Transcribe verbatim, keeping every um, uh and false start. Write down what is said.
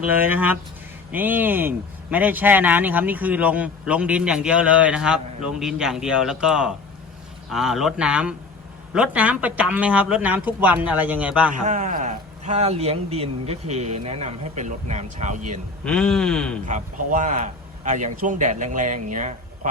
เลยนะครับ นี่ไม่ได้แช่น้ำนี่ครับ นี่คือลงลงดินอย่างเดียวเลยนะครับ ลงดินอย่างเดียวแล้วก็ อ่ารดน้ำ รดน้ำประจำไหมครับรดน้ำทุกวันอะไรยังไงบ้างครับ ถ้าถ้าเลี้ยงดินก็คือแนะนำให้เป็นรดน้ำเช้าเย็น อืม ครับ เพราะว่าอ่าอย่างช่วงแดดแรงๆอย่างเงี้ย